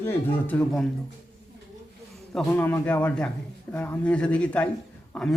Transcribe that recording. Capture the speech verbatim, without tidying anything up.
ভিতর থেকে বন্ধ। তখন আমাকে আবার ডাকে। এবার আমি এসে দেখি তাই আমি।